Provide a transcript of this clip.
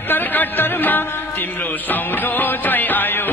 कट्टरमा तिम्रो सुहाउँदो ज्वाइँ आयो।